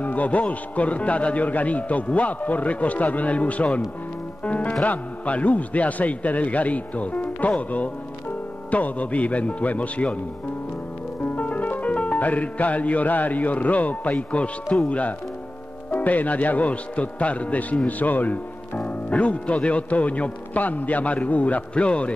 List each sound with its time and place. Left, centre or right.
0.0 s a man's voice: left
11.3 s music: left
14.9 s a man's voice: left